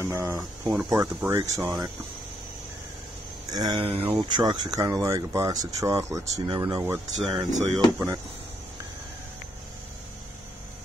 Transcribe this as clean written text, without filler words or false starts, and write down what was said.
Pulling apart the brakes on it. And old trucks are kind of like a box of chocolates. You never know what's there until you open it.